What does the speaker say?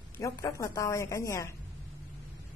Gốc rất là to nha cả nhà.